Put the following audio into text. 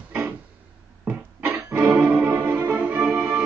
(no speech)